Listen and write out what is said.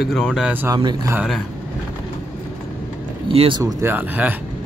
Ground है, सामने घर है, ये सूरत हाल है।